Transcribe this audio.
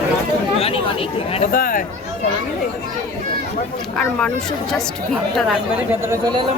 কোথায়? আর মানুষের জাস্ট ভিড়টা দেখো। ভেতরে চলে এলাম।